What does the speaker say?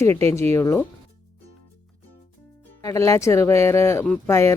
കിട്ടുകയും ചെയ്യുള്ളൂ. കടല, ചെറുപയർ, പയർ.